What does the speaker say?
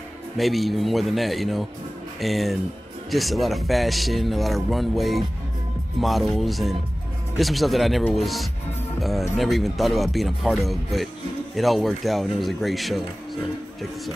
Maybe even more than that, you know, and just a lot of fashion, a lot of runway models, and just some stuff that I never even thought about being a part of, but it all worked out and it was a great show. So check this out.